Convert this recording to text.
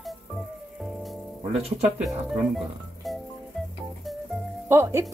원래 초짜 때 다 그러는 거야.